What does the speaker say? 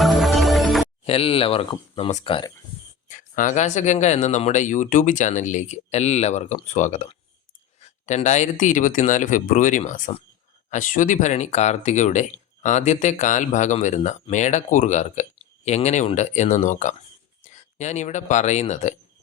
എല്ലാവർക്കും നമസ്കാരം. ആകാശഗംഗ എന്ന നമ്മുടെ യൂട്യൂബ് ചാനലിലേക്ക് എല്ലാവർക്കും സ്വാഗതം. 2024 ഫെബ്രുവരി മാസം അശ്വതി ഭരണി കാർത്തികയുടെ ആദ്യത്തെ കാൽഭാഗം വരുന്ന മേടക്കൂറുകാർക്ക് എങ്ങനെയുണ്ട് എന്ന് നോക്കാം. ഞാനിവിടെ പറയുന്നത്.